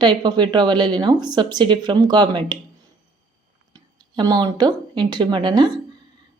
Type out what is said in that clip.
Type of ವಿಡ್ರಾವಲಲ್ಲಿ ನಾವು subsidy from government amount entry ಮಾಡೋಣ.